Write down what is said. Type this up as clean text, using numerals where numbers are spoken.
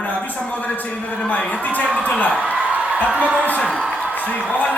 അഭിസംബോധന ചെയ്യുന്നതിനുമായി എത്തിച്ചേർന്നിട്ടുള്ള പത്മഭൂഷൺ ശ്രീ മോഹൻലാൽ.